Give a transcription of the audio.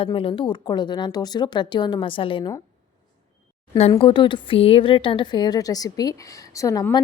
ಆದಮೇಲೆ ಒಂದು ಹುರ್ಕೊಳ್ಳೋದು. ನಾನು ತೋರಿಸಿರೋ ಪ್ರತಿಯೊಂದು ಮಸಾಲೆನೂ. ನನಗಂತೂ ಇದು ಫೇವ್ರೇಟ್ ಅಂದರೆ favourite recipe. So ನಮ್ಮ.